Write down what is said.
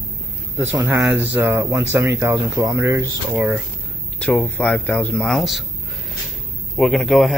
This one has 170,000 kilometers or 205,000 miles. We're going to go ahead.